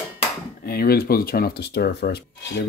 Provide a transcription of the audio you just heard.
And you're really supposed to turn off the stir first. So there